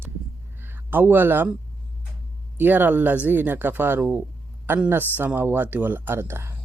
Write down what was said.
আওয়ালাম ইয়ারাল্লাযীনা কাফারু আন্নাস সামাওয়াতি ওয়াল আরদা।